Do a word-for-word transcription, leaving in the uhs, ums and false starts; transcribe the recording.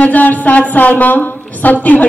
हजार सात सालमा सत्य।